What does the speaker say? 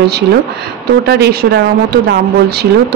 ছিল, তো ওটা 150 টাকা মতো দাম বলছিল। তো।